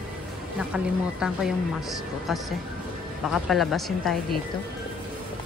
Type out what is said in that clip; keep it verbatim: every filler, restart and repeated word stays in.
Nakalimutan ko yung mask ko kasi baka palabasin tayo dito.